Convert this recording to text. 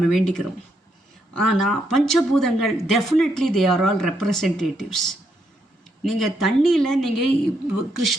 வேண்டிக்கிறோம். ஆனால் பஞ்சபூதங்கள் definitely they are all representatives. நீங்கள் தண்ணியில் நீங்கள் கிருஷ்ண.